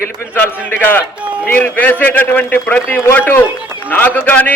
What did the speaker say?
గెలిపించాల్సిందిగా మీరు వేసేటటువంటి ప్రతి ఓటు నాకు కానీ.